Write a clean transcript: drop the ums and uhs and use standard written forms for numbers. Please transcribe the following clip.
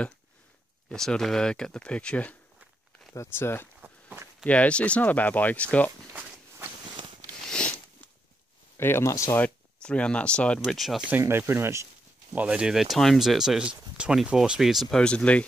You sort of get the picture. But yeah, it's not a bad bike. It's got 8 on that side, 3 on that side, which I think they pretty much, well, they do, they times it so it's 24 speed supposedly.